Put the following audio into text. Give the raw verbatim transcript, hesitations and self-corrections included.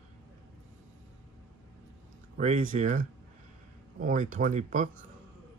Crazy, huh? Only twenty bucks.